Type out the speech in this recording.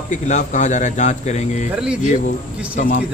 आपके खिलाफ कहा जा रहा है जांच करेंगे, कर लीजिए, ये वो तमाम। किस चीज की?